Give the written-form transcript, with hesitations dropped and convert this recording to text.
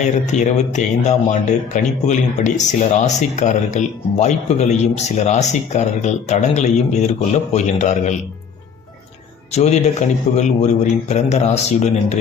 2025ஆம் ஆண்டு கணிப்புகளின்படி சில ராசிக்காரர்கள் வாய்ப்புகளையும் சில ராசிக்காரர்கள் தடங்களையும் எதிர்கொள்ளப் போகின்றார்கள். ஜோதிட கணிப்புகள் ஒருவரின் பிறந்த ராசியுடன் நின்று.